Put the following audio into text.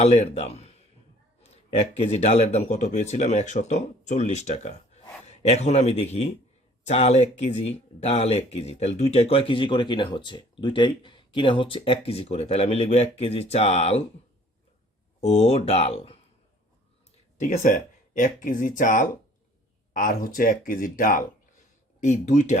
ডালের দাম, 1 কেজি ডালের দাম কত পেয়েছিলাম? 140 টাকা। এখন আমি দেখি চাল 1 কেজি, ডাল 1 কেজি, তাহলে দুইটাই কয় কেজি করে কিনা হচ্ছে? দুইটাই কিনা হচ্ছে 1 কেজি করে। তাহলে আমি লিখবো 1 কেজি চাল ও ডাল, ঠিক আছে? 1 কেজি চাল আর হচ্ছে 1 কেজি ডাল, এই দুইটা।